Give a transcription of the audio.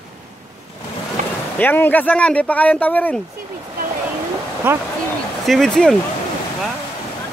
Yang gasangan, di pa kayang tawirin. Seaweeds pala yun. Ha? Seaweeds. Seaweeds yun. Ha?